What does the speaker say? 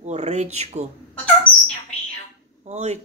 O rečku. Oj.